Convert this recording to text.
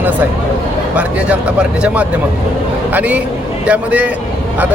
आहे भारतीय जनता पार्टीच्या माध्यमातून आणि त्यामध्ये.